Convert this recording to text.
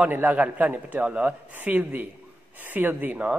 န့ၣ်လၢအဂၤတဖျၢၣ်န့ၣ် ပတဲအီၤလၢ filthy, filthy နီၤ.